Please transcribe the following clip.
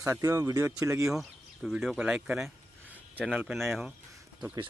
साथियों, वीडियो अच्छी लगी हो तो वीडियो को लाइक करें, चैनल पर नए हो तो।